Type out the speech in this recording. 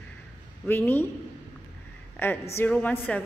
Winnie at 017.